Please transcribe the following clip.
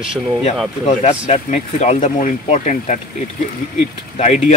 Yeah, because that makes it all the more important that the idea.